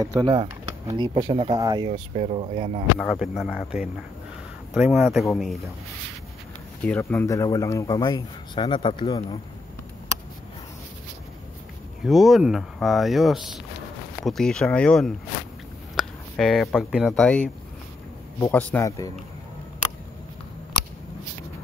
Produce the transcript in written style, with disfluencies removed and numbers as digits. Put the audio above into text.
Ito na, hindi pa siya nakaayos pero ayan na, nakabit na natin. Try muna natin kung umiilaw. Hirap ng dalawa lang yung kamay. Sana tatlo, no? Yun, ayos. Puti siya ngayon. Eh, pag pinatay, bukas natin.